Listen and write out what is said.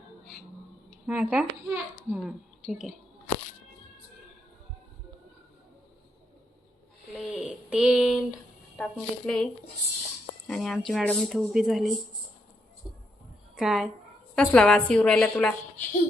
हां का? हां, ठीक आहे. आपले तेल टाकून घेतले आणि आमची मॅडम इथं उभी झाली. काय कसला वास येऊ राहिला तुला?